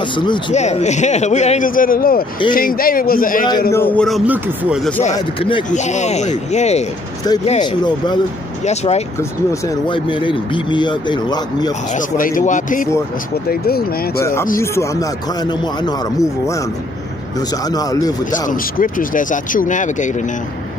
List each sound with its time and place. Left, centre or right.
0.1 s speech: centre; by 3.4 s left
3.7 s speech: centre
5.1 s speech: centre
11.9 s speech: left
14.2 s speech: centre
17.6 s speech: centre
18.5 s speech: left